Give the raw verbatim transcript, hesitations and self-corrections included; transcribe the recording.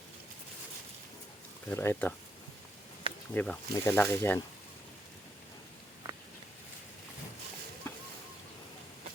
Pero ito, di ba, may kalakihan.